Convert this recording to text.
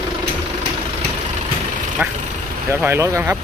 มา เดี๋ยวถอยรถกันครับ